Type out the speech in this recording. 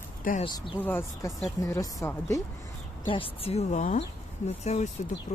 Теж була з касетної розсади, теж цвіла. Ну це ось до.